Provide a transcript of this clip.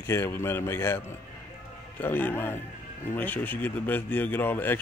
Canvas, man, and make it happen. Telling you, man. We make sure she get the best deal, get all the extra.